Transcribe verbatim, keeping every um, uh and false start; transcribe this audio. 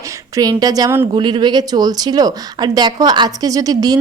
ট্রেনটা যেমন গুলির বেগে চলছিল। আর দেখো আজকে যদি দিন।